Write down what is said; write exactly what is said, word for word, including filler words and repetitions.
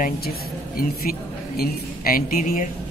Branches infi- in anterior.